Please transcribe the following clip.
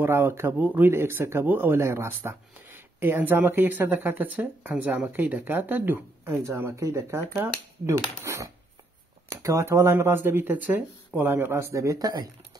گۆڕاوەکە بوو، ڕووی لە x ەکە بوو، ئەوە لای ڕاستە. ئێ ئەنجامەکە یەکسەر دەکاتە چ؟ ئەنجامەکەی دەکاتە دوو. ئەنجامەکەی دەکاتە دوو. کەواتە وەڵامی ڕاست دەبیتە چ؟ وەڵامی ڕاست دەبێتە A.